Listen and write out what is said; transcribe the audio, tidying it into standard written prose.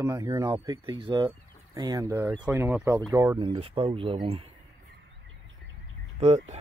Come out here and I'll pick these up and clean them up out of the garden and dispose of them. But